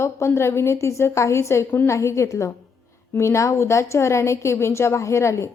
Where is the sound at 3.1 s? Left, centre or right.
Left.